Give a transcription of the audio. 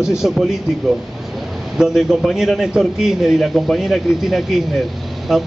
Proceso político, donde el compañero Néstor Kirchner y la compañera Cristina Kirchner han